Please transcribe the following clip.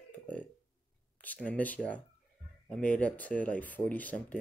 But just gonna miss y'all. I made it up to like 40 something.